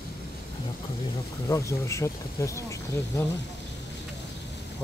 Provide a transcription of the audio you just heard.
Rokovi, rokovi, rok završetka 540 dana.